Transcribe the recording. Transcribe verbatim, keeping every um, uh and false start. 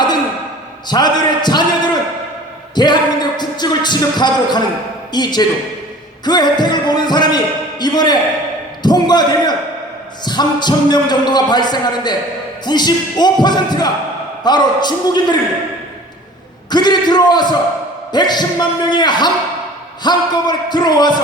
받은 자들의 자녀들은 대한민국 국적을 취득하도록 하는 이 제도, 그 혜택을 보는 사람이 이번에 통과되면 삼천 명 정도가 발생하는데 구십오 퍼센트가 바로 중국인들입니다. 그들이 들어와서 백십만 명이 한, 한꺼번에 들어와서.